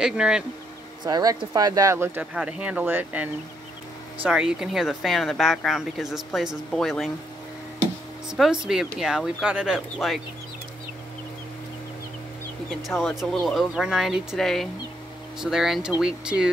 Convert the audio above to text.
Ignorant. So I rectified that, looked up how to handle it, and sorry, you can hear the fan in the background because this place is boiling. It's supposed to be, yeah, we've got it at like, you can tell it's a little over 90 today. So they're into week 2.